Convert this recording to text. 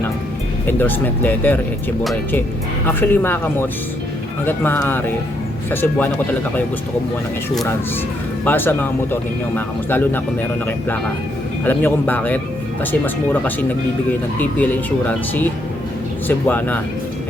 Ng endorsement letter, eche boreche. Actually mga kamots, hanggat maaari, sa Cebuana ko talaga kayo gusto kumuha ng insurance para sa mga motor ninyo mga kamots, lalo na kung meron na kayong plaka. Alam niyo kung bakit? Kasi mas mura kasi nagbibigay ng TPL insurance si Cebuana.